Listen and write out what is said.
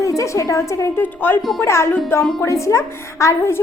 হয়েছে সেটা হচ্ছে এখানে একটু অল্প করে আলুর দম করেছিলাম, আর হয়েছিল।